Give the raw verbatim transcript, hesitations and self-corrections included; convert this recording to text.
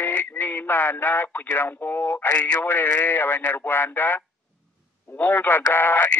N'Imana kugira ngo ayiyoborere Abanyarwanda, wumvaga.